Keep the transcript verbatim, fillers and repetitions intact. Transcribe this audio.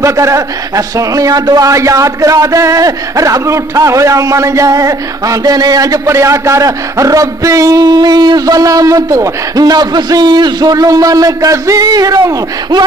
बकर सोहणिया दुआ याद करा दे, रब उठा होया मन जाए। आंदे ने अंज पढ़िया कर, रब्बी इन्नी ज़लमतु नफ्सी ज़ुल्मन कसीरन।